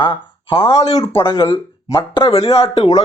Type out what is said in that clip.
Hollywood படங்கள் மற்ற வெளிநாட்டு உலக.